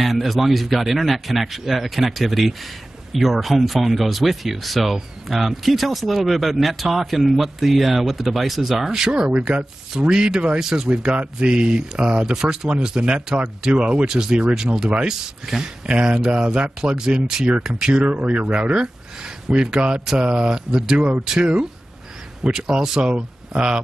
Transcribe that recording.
And as long as you've got internet connectivity, your home phone goes with you. So can you tell us a little bit about NetTalk and what the devices are? Sure. We've got three devices. We've got the first one is the NetTalk Duo, which is the original device. Okay. And that plugs into your computer or your router. We've got the Duo 2, which also